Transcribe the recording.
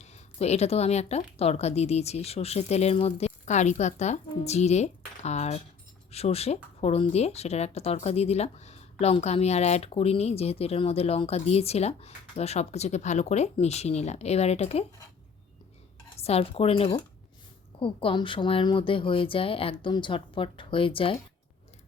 তো এটাতেও আমি একটা তড়কা দিয়ে দিয়েছি। সর্ষের তেলের মধ্যে কারি পাতা, জিরে আর সর্ষে ফোড়ন দিয়ে সেটার একটা তড়কা দিয়ে দিলাম। লঙ্কা আমি আর অ্যাড করিনি, যেহেতু এটার মধ্যে লঙ্কা দিয়েছিলাম। এবার সব কিছুকে ভালো করে মিশিয়ে নিলাম। এবার এটাকে সার্ভ করে নেব। খুব কম সময়ের মধ্যে হয়ে যায়, একদম ঝটপট হয়ে যায়।